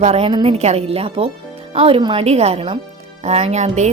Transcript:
പറയാനെന്ന് എനിക്കറിയില്ല. അപ്പോൾ ആ ഒരു മടി കാരണം ഞാൻ ദേ.